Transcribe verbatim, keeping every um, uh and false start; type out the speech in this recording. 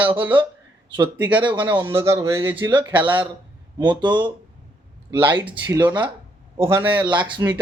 হলো। সত্যিকারে ওখানে অন্ধকার হয়ে গেছিলো, খেলার মতো লাইট ছিল না ওখানে, লাক্স মিটার।